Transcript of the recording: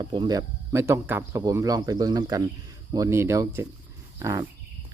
ผมแบบไม่ต้องกลับครับผมลองไปเบิ้งน้ำกันงวดนี้เดี๋ยวจะ